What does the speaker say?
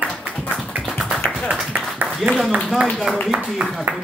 Jedan od najdarovitijih, ako